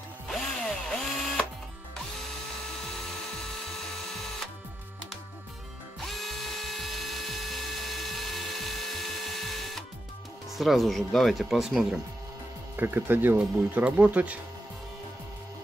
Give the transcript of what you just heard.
Сразу же давайте посмотрим, как это дело будет работать.